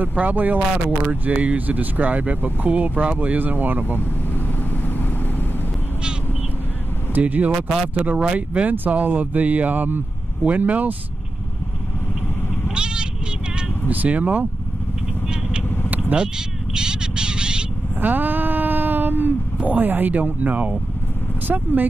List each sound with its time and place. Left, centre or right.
0.1 s speech: right
7.2 s speech: right
12.6 s bleat: centre
13.8 s speech: right
15.9 s cat: right
16.7 s bird: centre
18.0 s speech: right